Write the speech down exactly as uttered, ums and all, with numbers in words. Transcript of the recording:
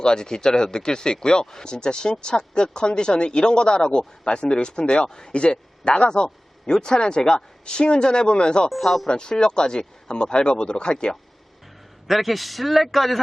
까지 뒷자리에서 느낄 수 있고요. 진짜 신차급 컨디션이 이런 거다라고 말씀드리고 싶은데요. 이제 나가서 이 차량 제가 시운전 해보면서 파워풀한 출력까지 한번 밟아보도록 할게요. 네, 이렇게 실내까지.